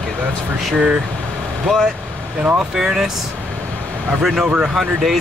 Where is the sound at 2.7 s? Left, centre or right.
Centre.